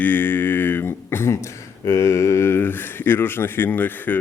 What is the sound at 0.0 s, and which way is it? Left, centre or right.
Speech, left.